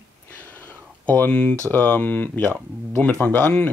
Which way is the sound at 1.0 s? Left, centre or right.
Centre.